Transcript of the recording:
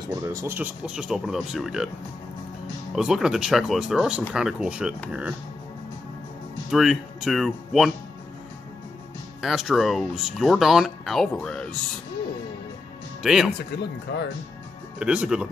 What it is. Let's just open it up, see what we get. I was looking at the checklist. There are some kind of cool shit in here. 3, 2, 1. Astros, Yordan Alvarez. Ooh. Damn. That's a good looking card. It is a good looking.